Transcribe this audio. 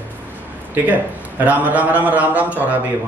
ठीक है, राम राम राम राम राम चौराहा भी है।